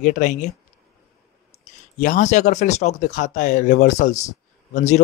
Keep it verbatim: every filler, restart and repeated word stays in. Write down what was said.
रहेंगे। यहाँ से अगर फिर स्टॉक दिखाता है रिवर्सल्स वन।